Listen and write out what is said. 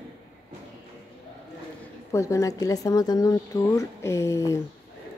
Pues bueno, aquí le estamos dando un tour.